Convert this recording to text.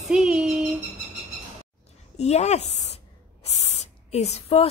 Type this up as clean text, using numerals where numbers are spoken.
C. Yes, S is for